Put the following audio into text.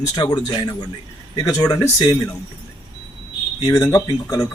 Insta కూడా join అవ్వండి. ఇక చూడండి, సేమ్ ఇలా ఉంటుంది. ఈ విధంగా పింక్ కలర్.